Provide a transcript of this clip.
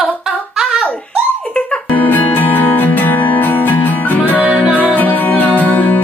Oh, oh, oh!